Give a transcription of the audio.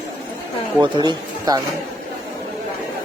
કોથળી કાની.